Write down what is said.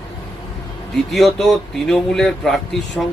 দ্বিতীয়ত, তৃণমূলের প্রার্থীর সঙ্গে।